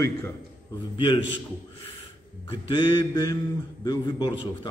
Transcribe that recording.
W Bielsku. Gdybym był wyborcą w